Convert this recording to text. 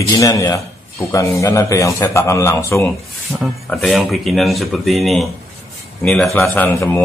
Bikinan ya, bukan kan ada yang cetakan langsung, ada yang bikinan seperti ini. Ini las-lasan semua.